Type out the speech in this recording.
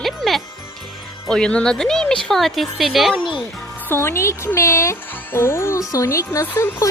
Mi? Oyunun adı neymiş Fatih Selim? Sonic. Sonic mi? Oo, Sonic nasıl